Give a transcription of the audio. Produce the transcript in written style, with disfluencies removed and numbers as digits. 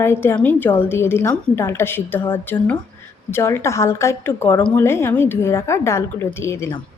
কড়াইতে আমি জল দিয়ে দিলাম ডালটা সিদ্ধ হওয়ার জন্য। জলটা হালকা একটু গরম হলেই আমি ধুয়ে রাখা ডালগুলো দিয়ে দিলাম।